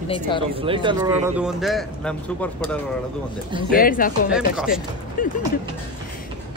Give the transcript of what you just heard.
15,000. ಫ್ಲೈಟಲ್ಲಿ ಓಡಾಡೋದು ಒಂದೇ, ನಮ್ಮ ಸೂಪರ್ ಸ್ಪೋರ್ಟಲ್ಲಿ ಓಡಾಡೋದು ಒಂದೇ. ಎರಡು ಸಾಕು ಅಷ್ಟೇ.